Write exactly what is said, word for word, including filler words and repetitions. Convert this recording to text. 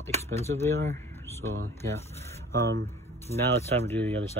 Expensive they are. So yeah. Um, now it's time to do the other side.